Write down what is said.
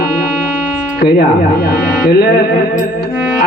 કર્યા. એટલે.